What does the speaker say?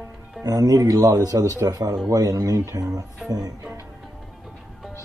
And I need to get a lot of this other stuff out of the way in the meantime, I think.